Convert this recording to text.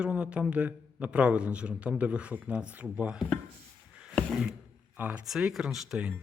Там, де на правий лонжерон, там, де вихлопна труба. А цей кронштейн.